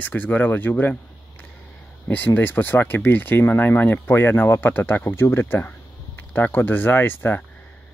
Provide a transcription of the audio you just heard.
Izgorelo đubre. Mislim da ispod svake biljke ima najmanje po jedna lopata takvog đubreta. Tako da zaista